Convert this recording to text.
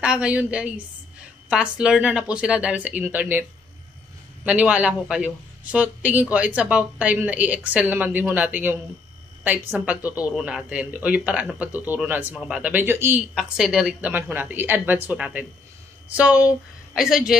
Ngayon, guys. Fast learner na po sila dahil sa internet. Maniwala ko kayo. So, tingin ko, it's about time na i-excel naman din ho natin yung types ng pagtuturo natin o yung paraan ng pagtuturo natin sa mga bata. Medyo i-accelerate naman ho natin, i-advance ho natin. So, I suggest